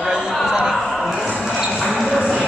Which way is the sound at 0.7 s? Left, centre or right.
Centre.